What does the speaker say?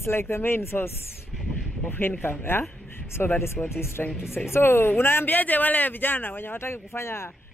Like the main source of income, yeah? So that is what he's trying to say. So unaambiaje wale vijana wenye wataki kufanya?